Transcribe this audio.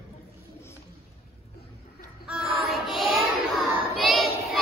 I am a big